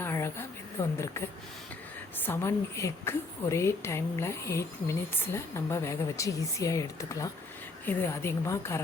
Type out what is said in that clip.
அழகாக வெந்து வந்திருக்கு. 7 எக்கு ஒரே டைமில் 8 மினிட்ஸில் நம்ம வேக வச்சு ஈஸியாக எடுத்துக்கலாம். இது அதிகமாக.